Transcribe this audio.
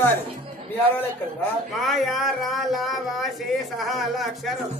మీ ఆడవాళ్ళు ఎక్కడ? మాయా రా లా వా శే సహ ల అక్షరం.